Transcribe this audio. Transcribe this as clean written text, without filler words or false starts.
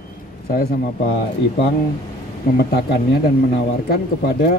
Saya sama Pak Ipang memetakannya dan menawarkan kepada